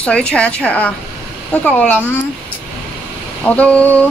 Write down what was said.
水灼一灼啊！不過我諗我都。